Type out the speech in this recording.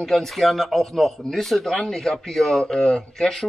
Ganz gerne auch noch Nüsse dran. Ich habe hier Cashew.